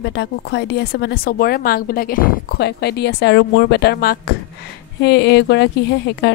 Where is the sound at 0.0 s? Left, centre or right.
Left.